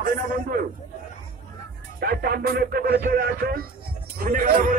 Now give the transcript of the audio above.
হবে না বন্ধু, তাই তাম্বু লক্ষ্য করে চলে আসুন।